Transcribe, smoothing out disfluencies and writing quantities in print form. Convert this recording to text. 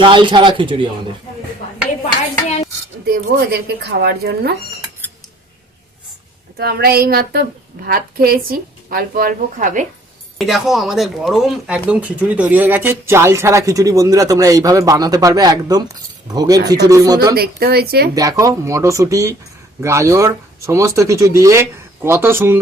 চাল ছাড়া খিচুড়ি আমাদের দেবো এদেরকে খাওয়ার জন্য। তো আমরা এইমাত্র ভাত খেয়েছি, অল্প অল্প খাবে। এই দেখো আমাদের গরম একদম খিচুড়ি তৈরি হয়ে গেছে, চাল ছাড়া খিচুড়ি। বন্ধুরা তোমরা এইভাবে বানাতে পারবে একদম ভোগের খিচুড়ির মতন দেখতে হয়েছে। দেখো মটরশুঁটি, গাজর সমস্ত কিছু দিয়ে কত সুন্দর।